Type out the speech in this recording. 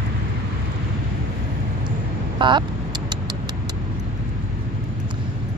Pop.